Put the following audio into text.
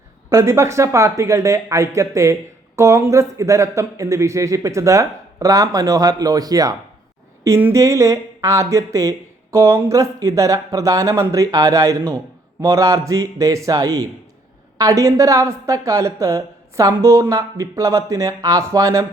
പ്രതിപക്ഷ പാർട്ടികളുടെ ഐക്യത്തെ കോൺഗ്രസ് ഇതരത്വം എന്ന് വിശേഷിപ്പിച്ചത് റാം മനോഹർ ലോഹ്യ. ഇന്ത്യയിലെ ആദ്യത്തെ കോൺഗ്രസ് ഇതര പ്രധാനമന്ത്രി ആരായിരുന്നു? മൊറാർജി ദേശായി. അടിയന്തരാവസ്ഥ കാലത്ത് സമ്പൂർണ്ണ വിപ്ലവത്തിന് ആഹ്വാനം